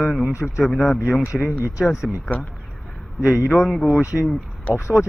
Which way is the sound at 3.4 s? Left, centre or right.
Centre.